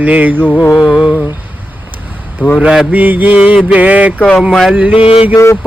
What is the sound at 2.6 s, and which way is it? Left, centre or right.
Mantra, centre.